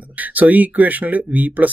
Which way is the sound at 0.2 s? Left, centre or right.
Right.